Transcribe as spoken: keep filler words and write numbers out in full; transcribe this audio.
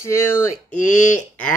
U E.